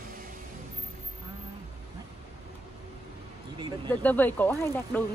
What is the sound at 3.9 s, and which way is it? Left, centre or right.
Speech, centre.